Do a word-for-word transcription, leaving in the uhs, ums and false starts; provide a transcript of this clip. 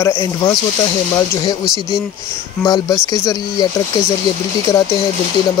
Advance होता है। माल जो है उसी दिन माल बस के ज़रिए या ट्रक के ज़रिए बिल्टी कराते हैं। बिल्टी नंबर।